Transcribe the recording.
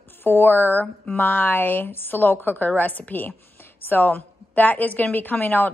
for my slow cooker recipe. So that is going to be coming out.